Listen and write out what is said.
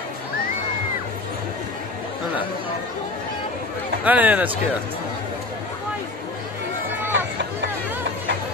Ana. Ana ýene çykýar.